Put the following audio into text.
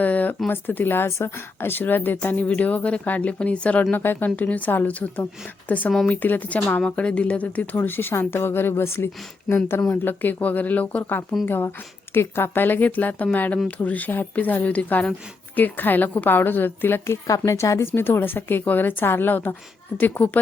मस्त तिला असं आशीर्वाद देताना व्हिडिओ वगैरे काढले, पण हिचं रडणं काय कंटिन्यू चालूच होतं. तसं मग मी तिला तिच्या मामाकडे दिलं तर ती थोडीशी शांत वगैरे बसली. नंतर म्हटलं केक वगैरे लवकर कापून घ्यावा. केक कापायला घेतला तर मॅडम थोडीशी हॅप्पी झाली होती, कारण केक खायला खूप आवडत होता तिला. केक कापण्याच्या आधीच मी थोडासा केक वगैरे चारला होता, तर ती खूपच.